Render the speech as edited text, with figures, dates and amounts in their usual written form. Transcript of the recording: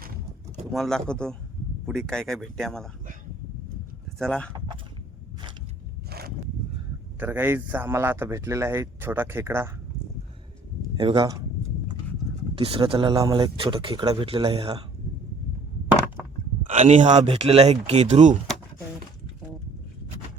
तुम्हाला दाखवतो पुढे काय काय भेटते आम्हाला. तर चला. तर काही आम्हाला आता भेटलेला आहे छोटा खेकडा. हे बघा, तिसऱ्या तलाला आम्हाला एक छोटा खेकडा भेटलेला आहे हा. आणि हा भेटलेला आहे गेदरू.